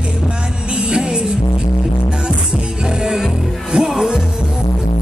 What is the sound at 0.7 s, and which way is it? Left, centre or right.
Music, centre.